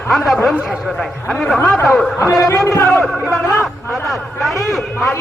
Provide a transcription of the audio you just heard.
आमचा भ्रम शाश्वत आहे. आम्ही भ्रमात आहोत, आम्ही वेगवेगळे आहोत. ही बंगला माझा, गाडी माझी.